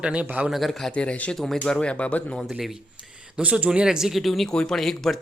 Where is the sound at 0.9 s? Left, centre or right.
Left.